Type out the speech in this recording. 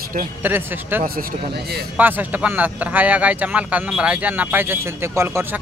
63 65 50. 65 50. तर हा या गायच्या मालकाचा नंबर आहे. ज्यांना पाहिजे असेल ते कॉल करू शकता.